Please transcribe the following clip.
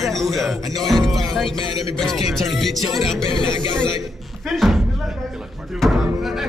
I know I had the five hoes mad at me, but you can't turn the bitch on out, baby. I got like. Finish it. Good luck, guys. Good luck, partner.